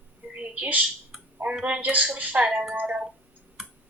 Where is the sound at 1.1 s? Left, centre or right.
Centre.